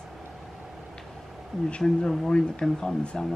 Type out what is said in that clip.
You're trying to avoid the conformance.